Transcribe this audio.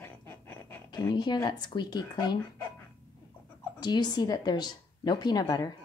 Can you hear that squeaky clean? Do you see that there's no peanut butter?